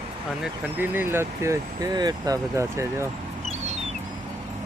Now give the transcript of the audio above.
અને ઠંડી નહીં લાગતી હોય, કેટલા બધા છે જો.